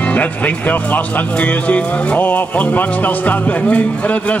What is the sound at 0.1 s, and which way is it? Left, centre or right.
Speech, left.